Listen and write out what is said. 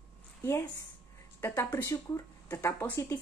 Yes, tetap bersyukur, tetap positif.